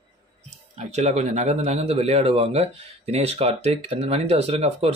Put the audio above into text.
ஆக்சுவலாக கொஞ்சம் நகர்ந்து நகர்ந்து விளையாடுவாங்க Dinesh Karthik and Wanindu Hasaranga. Of course.